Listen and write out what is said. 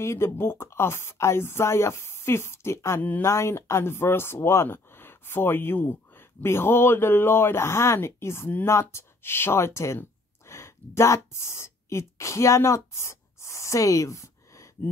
Read the book of Isaiah 50:9 and verse 1 for you. Behold, the Lord's hand is not shortened, that it cannot save,